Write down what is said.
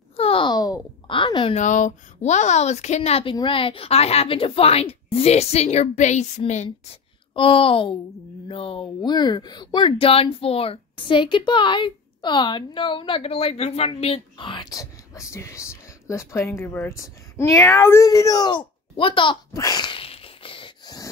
Oh, I don't know. While I was kidnapping Red, I happened to find this in your basement. Oh no, we're done for. Say goodbye. Oh no, I'm not gonna like this one bit. Alright, let's do this. Let's play Angry Birds. What the?